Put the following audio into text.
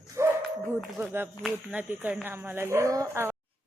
भूत बघा, भूत ना तिकडनं आम्हाला लिओ.